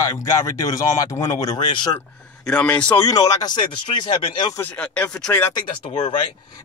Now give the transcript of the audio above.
Guy right there with his arm out the window with a red shirt. You know what I mean? So, you know, like I said, the streets have been infiltrated. I think that's the word, right?